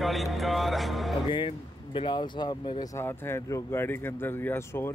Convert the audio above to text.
Again Bilal साहब मेरे साथ हैं जो गाड़ी के अंदर या सो।